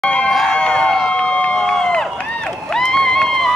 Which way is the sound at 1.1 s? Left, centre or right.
Centre.